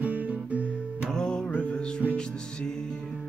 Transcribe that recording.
Not all rivers reach the sea.